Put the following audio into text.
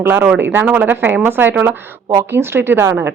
Road. ഇതാണ് വളരെ famous ആയിട്ടുള്ള വാക്കിംഗ് സ്ട്രീറ്റ് ഇതാണ്.